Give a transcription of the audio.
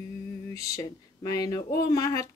Meine Oma hat